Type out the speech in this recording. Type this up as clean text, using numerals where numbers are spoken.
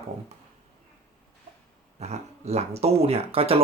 ผม นะฮะหลังตู้เนี่ยก็จะ